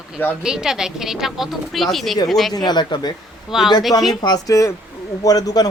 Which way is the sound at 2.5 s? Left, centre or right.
Left.